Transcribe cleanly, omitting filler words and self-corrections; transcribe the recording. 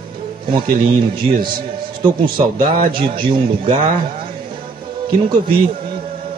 Como aquele hino diz, estou com saudade de um lugar que nunca vi.